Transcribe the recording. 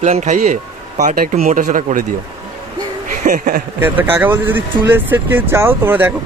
Plan খাইয়ে পাটা একটু মোটা সোটা করে দিও। তা কাকা বলছে যদি চুলের সেট কেউ চাও তোমরা দেখো।